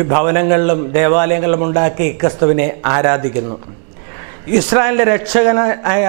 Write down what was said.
ഭവനങ്ങളിലും ദേവാലയങ്ങളിലും ഉണ്ടാക്കി ക്രിസ്തുവിനെ ആരാധിക്കുന്നു. ഇസ്രായേലിന്റെ രക്ഷകനായ